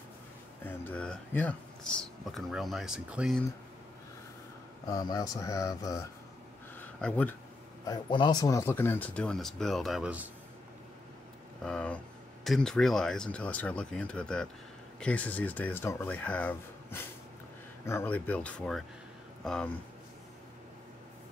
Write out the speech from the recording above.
And yeah, it's looking real nice and clean. I also have, when I was looking into doing this build, I was didn't realize until I started looking into it that cases these days don't really have, are not really built for